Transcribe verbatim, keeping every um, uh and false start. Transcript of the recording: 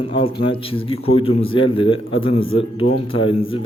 Altına çizgi koyduğumuz yerlere adınızı, doğum tarihinizi.